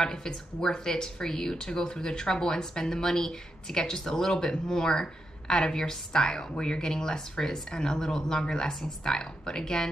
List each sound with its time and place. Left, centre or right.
0.0 s speech: left